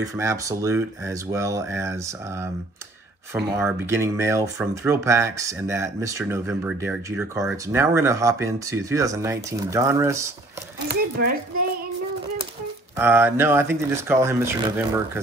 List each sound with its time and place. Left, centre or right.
0.0 s speech: centre
10.9 s speech: right
12.9 s speech: centre